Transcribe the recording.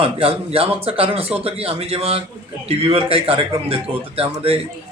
यामागचं कारण असं होतं की आम्ही जेव्हा टीव्हीवर काही कार्यक्रम देतो तर त्यामध्ये